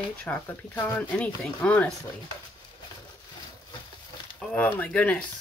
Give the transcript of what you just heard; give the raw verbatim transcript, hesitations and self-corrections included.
Chocolate pecan, anything, honestly. Oh my goodness.